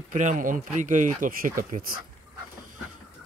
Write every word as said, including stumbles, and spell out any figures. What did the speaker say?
Прям он прыгает вообще капец.